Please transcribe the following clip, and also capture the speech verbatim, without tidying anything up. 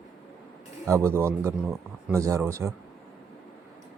આ બધો અંદરનો નજારો છે.